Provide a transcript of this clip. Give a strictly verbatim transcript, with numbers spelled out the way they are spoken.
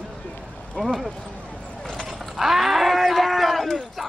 아이다.